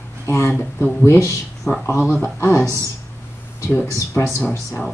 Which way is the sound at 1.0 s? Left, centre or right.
Left.